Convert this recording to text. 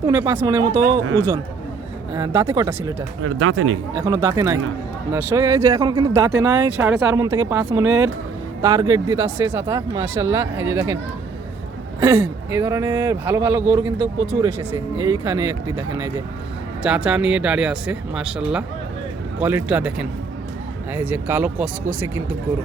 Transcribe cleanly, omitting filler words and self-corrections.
4.75 মনের মতো ওজন। দাঁতে কটা ছিল এটা? এটা দাঁতে নেই। এখনো দাঁতে নাই। দর্শক, এই যে এখনো কিন্তু দাঁতে নাই, 4.5 মন থেকে 5 মনের টার্গেট দিতে আসছে চাচা, মাশাল্লাহ। এই যে দেখেন, এই ধরনের ভালো ভালো গরু কিন্তু প্রচুর এসেছে। এইখানে একটি দেখেন, এই যে চাচা নিয়ে দাঁড়িয়ে আছে, মাশাল্লাহ। কোয়ালিটিটা দেখেন, এই যে কালো কসকসে কিন্তু গরু।